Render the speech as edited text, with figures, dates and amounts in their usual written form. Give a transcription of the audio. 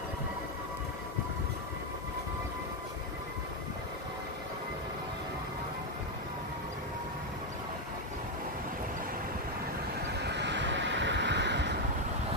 (no speech)